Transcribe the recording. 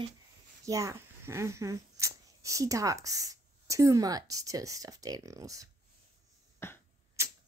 Yeah. She talks too much to stuffed animals.